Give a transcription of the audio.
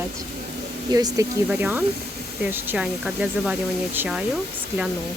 І ось такий варіант, теж чайника для заварювання чаю скляного.